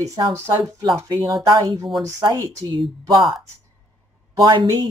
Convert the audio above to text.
It sounds so fluffy and I don't even want to say it to you, but by me